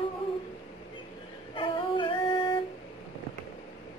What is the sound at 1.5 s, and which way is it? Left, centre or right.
Music, centre.